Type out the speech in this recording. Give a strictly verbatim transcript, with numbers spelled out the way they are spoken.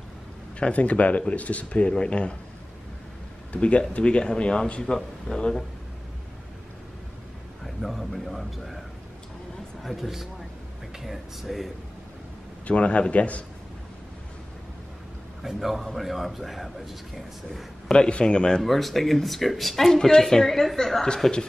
Try and think about it, but it's disappeared right now. Did we get? Did we get how many arms you got there, Logan? I know how many arms I have. I just, I can't say it. Do you want to have a guess? I know how many arms I have. I just can't say it. Put out your finger, man. Worst thing in description. I knew Put your you were gonna say that. Just put your